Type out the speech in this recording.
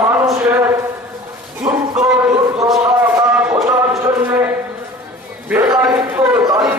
মানুষের দুঃখ দুর্দশা ঘোচার জন্য বেকারিত্ব।